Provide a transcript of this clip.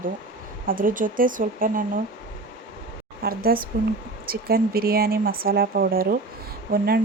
ಅದ್ರ ಜೊತೆ ಸ್ವಲ್ಪ ನಾನು ಅರ್ಧ spoon chicken biryani masala powder, 1.